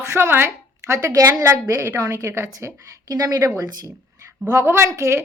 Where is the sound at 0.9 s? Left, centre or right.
Right.